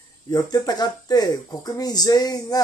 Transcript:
寄ってたかって国民全員が。